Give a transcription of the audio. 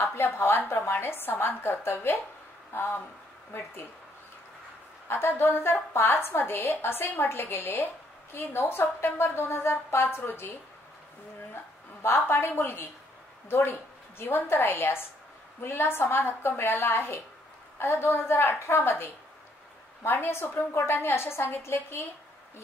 आपल्या भावांप्रमाणे समान कर्तव्ये मिळतील. आता 2005मध्ये असेही म्हटले गेले की 9 सप्टेंबर 2005 रोजी बाप आणि मुलगी दोन्ही जिवंत राहिल्यास मुलीला समान हक्क मिळाला आहे. आता 2018मध्ये माननीय सुप्रीम कोर्टाने असे सांगितले की.